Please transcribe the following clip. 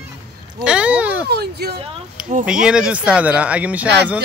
می‌گه اینو دوست ندارم، اگه می‌شه از اون.